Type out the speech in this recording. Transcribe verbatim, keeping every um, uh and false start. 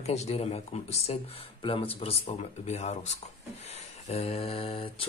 كانش دايرة معكم الأستاذ بلا ما تبرزطوا بها روسكم. أه.